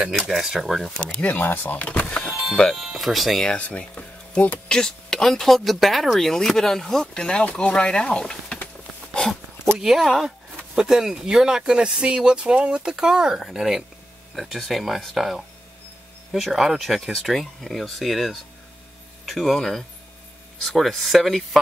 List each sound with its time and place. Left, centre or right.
0.0 s speech: centre
0.8 s speech: centre
1.4 s speech: left
2.7 s speech: centre
3.4 s speech: left
9.8 s speech: centre
10.8 s speech: centre